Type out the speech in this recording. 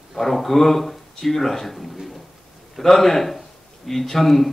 바로 그 지휘를 하셨던 분이고, 그 다음에